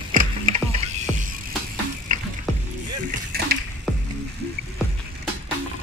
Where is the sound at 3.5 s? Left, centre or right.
Right.